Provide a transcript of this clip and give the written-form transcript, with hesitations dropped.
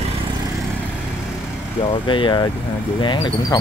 Do cái dự án này cũng không.